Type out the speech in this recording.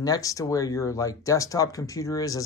Next to where your like desktop computer is, as